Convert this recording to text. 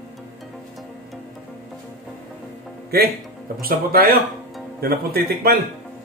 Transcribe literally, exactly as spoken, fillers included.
Okay, tapos na po tayo. Yan na po titikman.